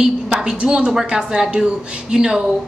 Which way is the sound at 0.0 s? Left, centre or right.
Centre.